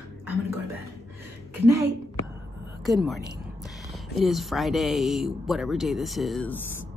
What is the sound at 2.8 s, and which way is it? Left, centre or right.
Speech, centre.